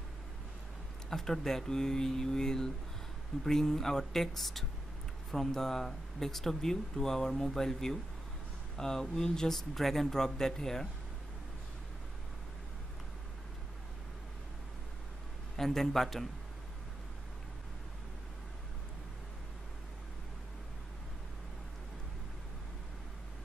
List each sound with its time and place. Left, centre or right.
1.1 s speech: centre
15.5 s a man's voice: centre